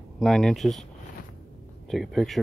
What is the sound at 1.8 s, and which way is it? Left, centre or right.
Speech, centre.